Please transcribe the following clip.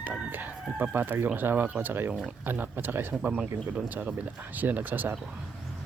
Nagpapatag yung asawa ko at saka yung anak at saka isang pamangkin ko doon sa kabila. Sila nagsasako.